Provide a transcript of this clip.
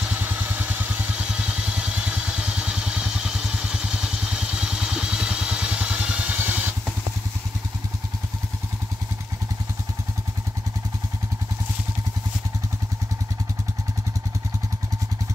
(no speech)